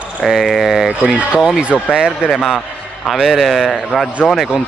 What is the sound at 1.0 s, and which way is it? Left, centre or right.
Speech, centre.